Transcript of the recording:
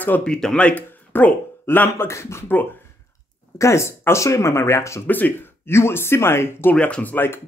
Beat them. Like, bro, guys, I'll show you my reactions. Basically, you will see my goal reactions. Like,